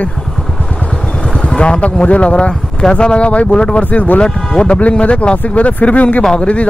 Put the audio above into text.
जहाँ तक मुझे लग रहा है। कैसा लगा भाई bullet versus bullet? वो डबलिंग में थे, क्लासिक में थे, फिर भी उनकी भाग रही थी।